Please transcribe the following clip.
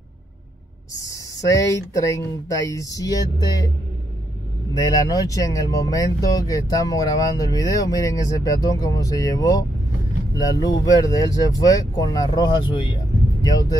6:37 de la noche en el momento que estamos grabando el video. Miren ese peatón cómo se llevó la luz verde. Él se fue con la roja suya. Ya ustedes.